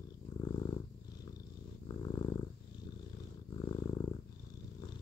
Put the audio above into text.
(no speech)